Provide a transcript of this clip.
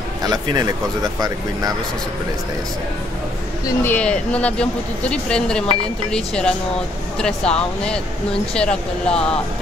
Alla fine le cose da fare qui in nave sono sempre le stesse. Quindi non abbiamo potuto riprendere, ma dentro lì c'erano tre saune, non c'era quella.